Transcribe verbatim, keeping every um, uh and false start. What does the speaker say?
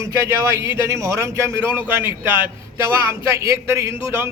तुमच्या जेव्हा ईद आणि मोहरमच्या मिरवणुका निघतात, तेव्हा आमचा एक तरी हिंदू जाऊन.